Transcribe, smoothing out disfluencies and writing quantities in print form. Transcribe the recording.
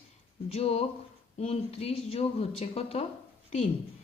যোগ 29 যোগ হচ্ছে কত? 3।